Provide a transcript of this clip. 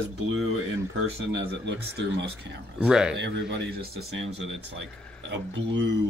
As blue in person as it looks through most cameras. Right. Everybody just assumes that it's like a blue